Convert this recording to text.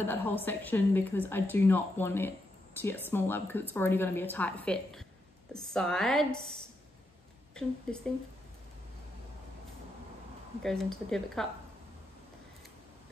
That whole section because I do not want it to get smaller because it's already going to be a tight fit. The sides, this thing goes into the pivot cup.